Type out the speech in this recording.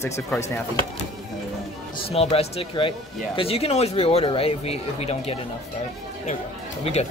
Sticks, of course, Naffy. Small breadstick, right? Yeah. Because you can always reorder, right? If we don't get enough, right? There we go. We'll be good.